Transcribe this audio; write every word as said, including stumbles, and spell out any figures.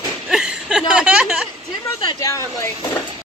No, Tim, Tim wrote that down, like.